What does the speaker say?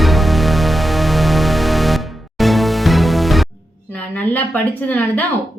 நான் நல்லா படிச்சதுனால தான்.